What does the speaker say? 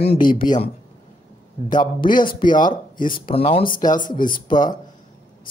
dBm. WSPR is pronounced as Whisper.